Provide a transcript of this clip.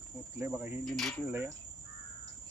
उठले बघा, हे लिंबू पिळलंय.